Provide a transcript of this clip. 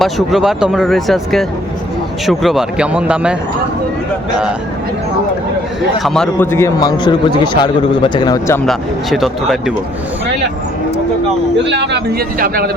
শুক্রবার তোমরা রয়েছে আজকে শুক্রবার কেমন দামে খামার উপযোগী, মাংসের উপযোগী ষাঁড় গরুগুলো বেচা কেনা হচ্ছে, আমরা সেই তথ্যটাই দিব।